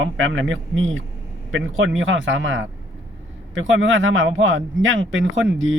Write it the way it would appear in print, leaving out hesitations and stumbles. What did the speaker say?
ป๋อมแปมเนี่ยเป็นคนมีความสามารถ เป็นคนมีความสามารถบ่พอยังเป็นคนดี